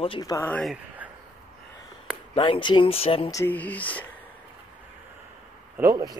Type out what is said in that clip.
45, 1970s. I don't know if